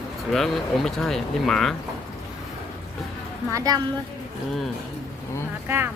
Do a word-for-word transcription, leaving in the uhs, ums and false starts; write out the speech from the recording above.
เสือโอ้ไม่ใช่ นี่หมา หมาดำเลย อืมอืม หมากล้าม